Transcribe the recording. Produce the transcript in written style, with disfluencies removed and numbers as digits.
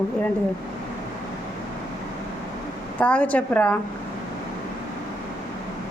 ఏంటి తాగి చెప్పురా.